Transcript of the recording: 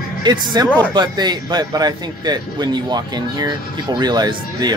It's simple, but I think that when you walk in here, people realize the